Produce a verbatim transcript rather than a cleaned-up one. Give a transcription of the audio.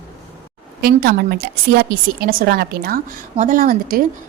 Tenth amendment CrPC என்ன சொல்கிறாங்க அப்படின்னா, முதல்ல வந்துட்டு.